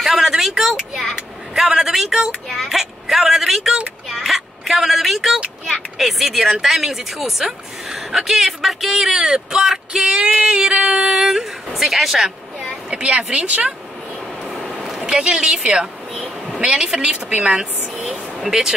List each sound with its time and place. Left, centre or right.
0.0 s a sound: centre
0.4 s a woman's voice: centre
10.1 s a woman's voice: right
11.1 s speech: centre
12.9 s speech: right
15.0 s a woman's voice: right
17.9 s a sound: centre